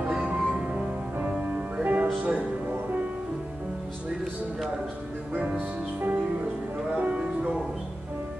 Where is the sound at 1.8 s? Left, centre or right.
Right.